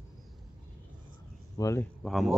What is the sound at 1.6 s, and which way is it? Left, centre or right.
Speech, centre.